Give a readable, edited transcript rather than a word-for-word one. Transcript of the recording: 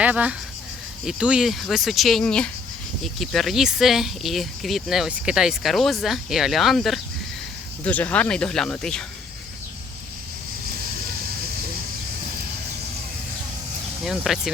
Дерева, і туї височенні, і кіпаріси, і квітне ось китайська роза, і олеандр. Дуже гарний, доглянутий. І он працівник.